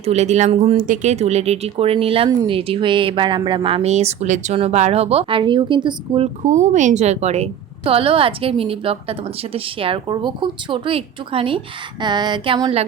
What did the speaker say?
তুলে দিলাম ঘুম থেকে, তুলে রেডি করে নিলাম। রেডি হয়ে এবার আমরা মামি স্কুলের জন্য বার হব। আর রিউ কিন্তু স্কুল খুব এনজয় করে। চলো আজকের মিনি ব্লগটা তোমাদের সাথে শেয়ার করব, খুব ছোট একটুখানি, কেমন লাগলো।